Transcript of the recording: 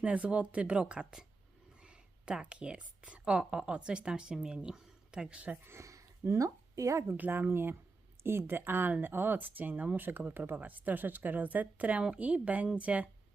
Złoty brokat. Tak jest. O, o, o, coś tam się mieni. Także, no, jak dla mnie idealny odcień. No, muszę go wypróbować. Troszeczkę rozetrę i będzie.